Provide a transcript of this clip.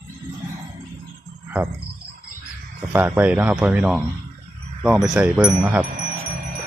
ครับ ก็ฝากไว้นะครับพ่อพี่น้อง ลองไปใส่เบิ่งนะครับ